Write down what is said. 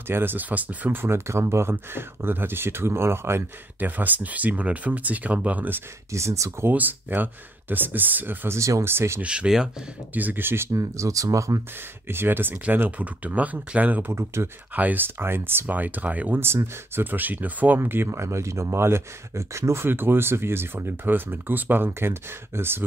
Ja, das ist fast ein 500 Gramm Barren. Und dann hatte ich hier drüben auch noch einen, der fast ein 750 Gramm Barren ist. Die sind zu groß, ja. Das ist versicherungstechnisch schwer, diese Geschichten so zu machen. Ich werde das in kleinere Produkte machen. Kleinere Produkte heißt 1, 2, 3 Unzen. Es wird verschiedene Formen geben. Einmal die normale Knuffelgröße, wie ihr sie von den Perth Mint Goose Barren kennt. Es wird